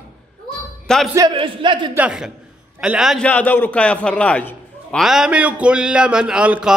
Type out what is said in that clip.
طب سيب، لا تتدخل. الآن جاء دورك يا فراج. عامل كل من ألقى.